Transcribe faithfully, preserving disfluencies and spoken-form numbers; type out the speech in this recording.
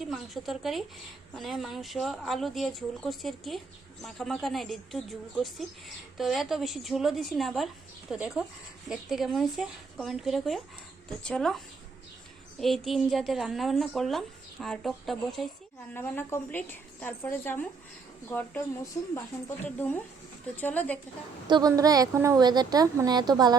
মাংস তরকারি, মানে মাংস আলু দিয়ে ঝোল করছি আর কি, মাখা মাখা নাই, একটু ঝোল করছি। তো এত বেশি ঝোলও দিছি না আবার। তো দেখো দেখতে কেমন হয়েছে কমেন্ট করে কইও। তো চলো এই তিন জাতের রান্নাবান্না করলাম আর টকটা বসাইছি, রান্নাবান্না কমপ্লিট। তারপরে যামু ঘরটর মুসুম, বাসনপত্র ধুমু। তো চলো দেখতে থাকো। তো বন্ধুরা, এখনও ওয়েদারটা মানে এত ভালো।